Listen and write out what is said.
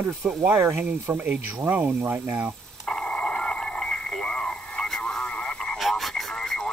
100-foot wire hanging from a drone right now. Wow, I never heard of that before, but congratulations.